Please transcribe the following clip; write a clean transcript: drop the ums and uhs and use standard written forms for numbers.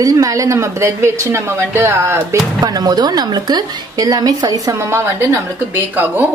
Grill மேலே நம்ம bread வச்சு நம்ம வந்து பேக் பண்ணும் போதும் நம்மளுக்கு எல்லாமே சரிசமமாக வந்து நம்மளுக்கு பேக் ஆகும்.